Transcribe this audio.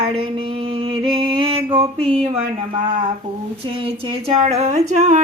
રે ગોપી વનમાં પૂછે છે જળ.